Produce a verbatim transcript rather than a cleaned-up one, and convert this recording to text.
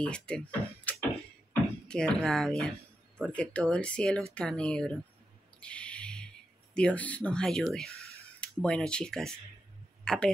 Triste. Qué rabia, porque todo el cielo está negro. Dios nos ayude. Bueno, chicas, a pesar